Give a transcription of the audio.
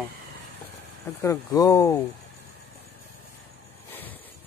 I gotta go.